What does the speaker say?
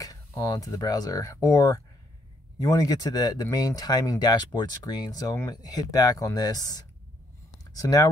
Onto the browser, or you want to get to the main timing dashboard screen. So I'm going to hit back on this. So now